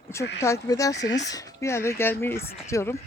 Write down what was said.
Çok takip ederseniz bir yere gelmeyi istiyorum.